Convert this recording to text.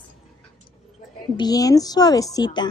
Bien suavecita.